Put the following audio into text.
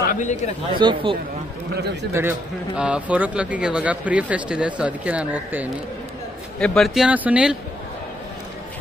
So 4 o'clockಗೆ ಇವಾಗ pre fest ಇದೆ. So ಅದಕ್ಕೆ ನಾನು ಹೋಗ್ತಾ ಇದೀನಿ. ಏ, ಬರ್ತೀಯನ ಸುನೀಲ್?